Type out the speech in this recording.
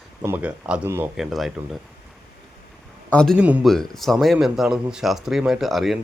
നമുക്ക് അതും നോക്കേണ്ടതായിട്ടുണ്ട്. അതിനു മുമ്പ് സമയം എന്താണെന്ന് ശാസ്ത്രീയമായിട്ട് അറിയേണ്ട.